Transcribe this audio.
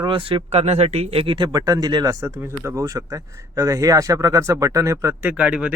Shift करण्यासाठी एक इथे बटन दिलेलं असतं, तुम्ही सुद्धा बघू शकताय. तर हे अशा प्रकारचं बटन हे प्रत्येक गाडीमध्ये.